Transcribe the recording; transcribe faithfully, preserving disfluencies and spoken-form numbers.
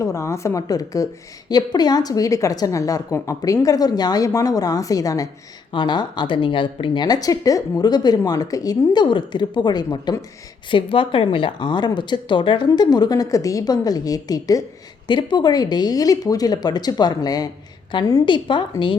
ஒரு ஆசை மட்டும் இருக்குது, எப்படியாச்சும் வீடு கிடச்சா நல்லாயிருக்கும் அப்படிங்கிறது ஒரு நியாயமான ஒரு ஆசை தானே. ஆனால் அதை நீங்கள் அப்படி நினச்சிட்டு முருகப்பெருமானுக்கு இந்த ஒரு திருப்புகழை மட்டும் செவ்வாய்க்கிழமையில் ஆரம்பித்து தொடர்ந்து முருகனுக்கு தீபங்கள் ஏற்றிட்டு திருப்புகழை டெய்லி பூஜையில் படித்து பாருங்களேன். கண்டிப்பாக நீங்கள்.